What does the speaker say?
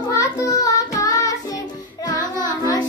প্রভাত আকাশে রাঙা।